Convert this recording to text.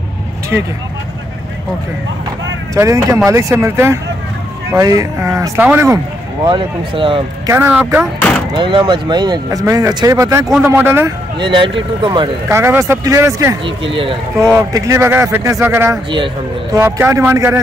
ठीक है, ओके। चलिए इनके मालिक से मिलते हैं। भाई अस्सलाम वालेकुम। वालेकुम सलाम। क्या नाम है आपका? मेरा नाम अजमैन है जी। अजमैन, अच्छा ये बताएं कौन सा मॉडल है? ये 92 का मॉडल है। कागज सब क्लियर है इसके? जी क्लियर है। तो टिकली वगैरह, फिटनेस वगैरह? जी अल्हम्दुलिल्लाह। तो आप क्या डिमांड कर रहे हैं?